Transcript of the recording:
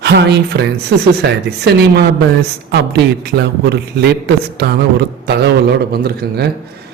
Hi friends, is Hari cinema buzz அப்டேட்டில் ஒரு லேட்டஸ்டான ஒரு தகவலோடு வந்திருக்குங்க.